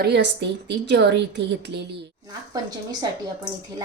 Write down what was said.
असते तीच ज्वारी इथे घेतलेली आहे. नागपंचमीसाठी आपण इथे.